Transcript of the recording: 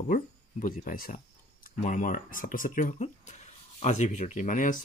বুজি পাইছা। মৰমৰ ছাত্ৰ ছাত্ৰীসকল, আজিৰ ভিডিঅ'টো ইমানেই আছে।